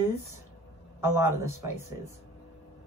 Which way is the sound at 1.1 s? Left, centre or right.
Centre.